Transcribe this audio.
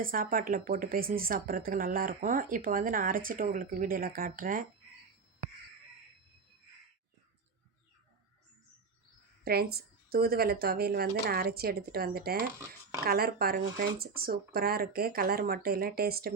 சாப்பாட்டில் போட்டு பிசைஞ்சு சாப்பிட்றதுக்கு நல்லாயிருக்கும். இப்போ வந்து நான் அரைச்சிட்டு உங்களுக்கு வீடியோவில் காட்டுறேன். ஃப்ரெண்ட்ஸ், தூதுவளை துவையல் வந்து நான் அரைச்சி எடுத்துகிட்டு வந்துட்டேன். கலர் பாருங்கள் ஃப்ரெண்ட்ஸ், சூப்பராக இருக்குது. கலர் மட்டும் இல்லை, டேஸ்ட்டு.